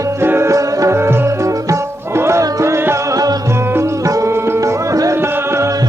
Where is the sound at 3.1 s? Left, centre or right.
Right.